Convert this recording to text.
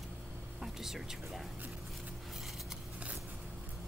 I'll have to search for that.